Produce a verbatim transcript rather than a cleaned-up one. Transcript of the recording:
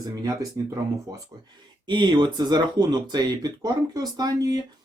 Замінятись нітроамофоскою. І оце за рахунок цієї підкормки останньої.